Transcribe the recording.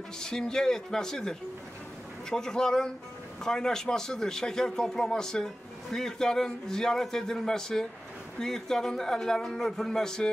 Simge etmesidir. Çocukların kaynaşmasıdır, şeker toplaması, büyüklerin ziyaret edilmesi, büyüklerin ellerinin öpülmesi.